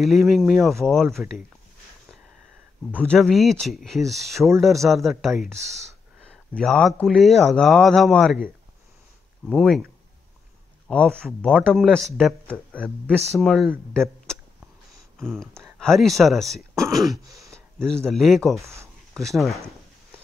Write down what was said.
Relieving me of all fatigue. Bhujavichi, his shoulders are the tides. Vyakule agadha marge, moving, of bottomless depth, abysmal depth. Harisarasi, this is the lake of Krishna Bhakti.